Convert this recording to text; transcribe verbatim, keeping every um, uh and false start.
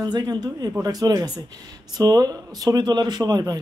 কিন্তু এই প্রোডাক্ট চলে গেছে। সো ছবি তোলার সময় পাই।